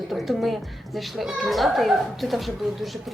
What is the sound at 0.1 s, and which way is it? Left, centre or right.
Speech, centre.